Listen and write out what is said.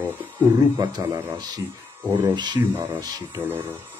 Urupatalarasi, Oroshimarashi toloro.